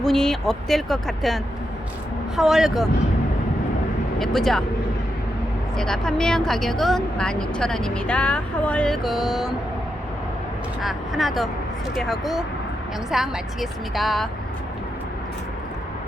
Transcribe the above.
기분이 up될 것 같은 하월금 예쁘죠? 제가 판매한 가격은 16,000원입니다. 하월금. 하나 더 소개하고 영상 마치겠습니다.